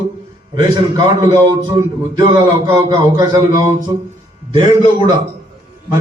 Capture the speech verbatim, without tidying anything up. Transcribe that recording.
Ration కార్డులు కావచ్చు, ఉద్యోగాల అవకా- అవకాశాలు కావచ్చు, దేంట్లో కూడా.